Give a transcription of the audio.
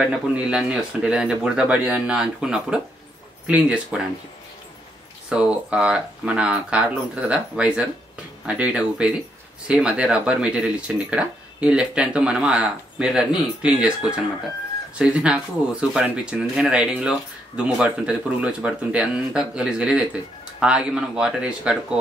పడినప్పుడు నీళ్ళన్నీ వస్తుంటాయి, లేదంటే బురద పడి అన్న అంటుకున్నప్పుడు క్లీన్ చేసుకోవడానికి. సో మన కార్లో ఉంటుంది కదా వైజర్, అటు ఇటు ఊపేది, సేమ్ అదే రబ్బర్ మెటీరియల్ ఇచ్చింది ఇక్కడ. ఈ లెఫ్ట్ హ్యాండ్తో మనం ఆ మిర్రర్ని క్లీన్ చేసుకోవచ్చు అనమాట. సో ఇది నాకు సూపర్ అనిపించింది, ఎందుకంటే రైడింగ్లో దుమ్ము పడుతుంటుంది, పురుగులు వచ్చి పడుతుంటే అంతా గలీజ్ గలీజ్ అవుతుంది. ఆగి మనం వాటర్ వేసి కడుక్కో.